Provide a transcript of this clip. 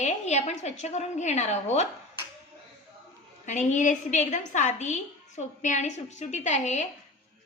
ही आपण स्वच्छ करून घेणार आहोत. आणि ही रेसिपी एकदम साधी, सोपी आणि सुटसुटीत आहे.